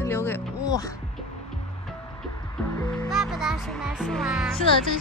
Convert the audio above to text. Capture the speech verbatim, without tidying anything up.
留给哇。怪不得圣诞树啊！是的，这个。